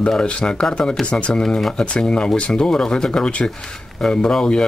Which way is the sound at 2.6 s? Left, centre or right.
Centre.